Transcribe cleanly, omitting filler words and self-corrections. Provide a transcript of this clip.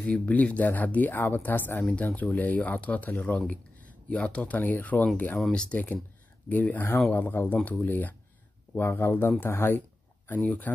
You believe that, haddii aaba taas aamintantuu leeyahay, you are totally wrong, you are totally wrong ama mistaken, gebi ahaan waad qaldanta uu leeyahay, waa qaldan tahay, and you can.